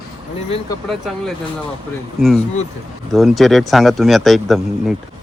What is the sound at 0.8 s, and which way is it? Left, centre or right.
Speech, centre.